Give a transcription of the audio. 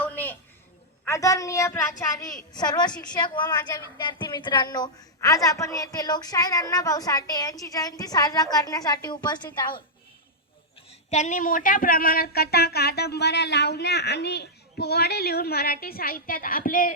आदरणीय प्राचार्य, सर्व शिक्षक व माझ्या विद्यार्थी मित्रांनो, आज आपण येथे लोकशाहीर अण्णाभाऊ साठे यांची जयंती साजरा करण्यासाठी उपस्थित आहोत. त्यांनी मोठ्या प्रमाणात कथा, कादंबऱ्या, लावण्या आणि पोवाडे लिहून मराठी साहित्यात आपले.